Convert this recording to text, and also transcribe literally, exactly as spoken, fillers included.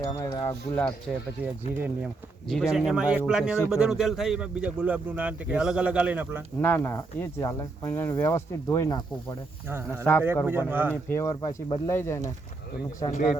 અમે આ ગુલાબ છે, પછી આ જીરેનિયમ જીરેનિયમ પછી એમાં એક પ્લાન્ટની અંદર બધાનું તેલ થાય, એમાં બીજા ગુલાબનું ના તે કઈ અલગ અલગ આલે એના પ્લાન્ટ? ના ના, એ ચાલે, પણ એને વ્યવસ્થિત ધોઈ નાખવું પડે અને સાફ કરવું પડે. એની ફ્લેવર પાછી બદલાઈ જાય ને તો નુકસાનકારક.